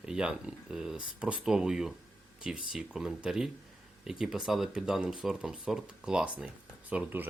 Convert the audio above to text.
Я спростовую ті всі коментарі, які писали під даним сортом. Сорт класний. Сорт дуже